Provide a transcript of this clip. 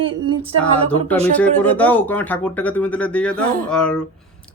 নিচটা ভালো করে ধূপটা নিচে করে দাও, কারণ ঠাকুরটাকে তুমি তাহলে দিয়ে দাও। আর।